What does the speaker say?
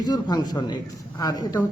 বিজোড় function x, আর এটা।